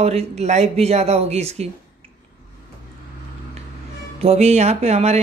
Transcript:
और लाइफ भी ज़्यादा होगी इसकी। तो अभी यहाँ पे हमारे।